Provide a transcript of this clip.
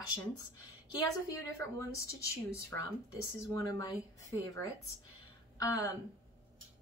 He has a few different ones to choose from. This is one of my favorites.